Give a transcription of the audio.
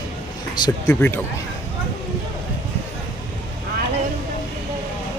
శక్తిపీఠం.